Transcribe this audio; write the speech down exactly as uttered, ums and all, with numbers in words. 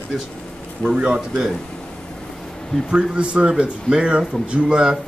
District, where we are today. He previously served as mayor from July.